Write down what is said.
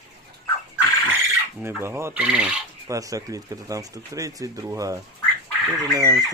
Небагато, ну, перша клітка то там штук 30, друга теж, мабуть, штук.